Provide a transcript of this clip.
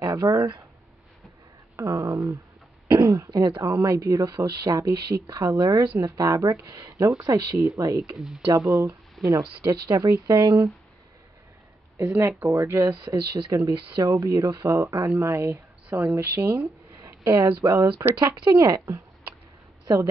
Ever. And it's all my beautiful ShabbyChic colors and the fabric. And it looks like she like double, you know, stitched everything. Isn't that gorgeous? It's just going to be so beautiful on my sewing machine, as well as protecting it. So